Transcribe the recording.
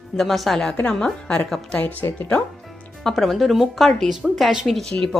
இந்த மசாலாவுக்கு நம்ம அரை கப் தயிர் சேர்த்துட்டோம். அப்புறம் வந்து ஒரு 3/4 teaspoon Kashmiri chilli.